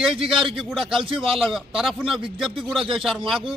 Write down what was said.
AG గారికి కూడా కలిసి వాళ్ళ తరఫున విజ్ఞప్తి కూడా చేశారు. మాకు.